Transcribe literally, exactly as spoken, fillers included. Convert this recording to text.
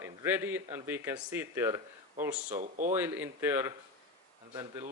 In ready, and we can see there also oil in there, and when we